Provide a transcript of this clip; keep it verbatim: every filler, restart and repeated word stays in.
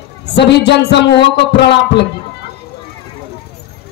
सभी जन समूहों को प्रणाम लगी।